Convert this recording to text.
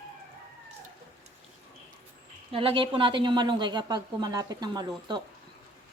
Lalagay po natin yung malunggay kapag po malapit ng maluto.